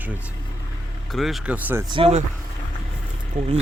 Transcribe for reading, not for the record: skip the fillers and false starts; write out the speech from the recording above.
Кришка, все ціле. Повністю.